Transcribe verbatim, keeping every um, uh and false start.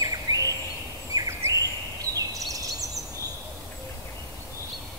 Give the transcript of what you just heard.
(no speech)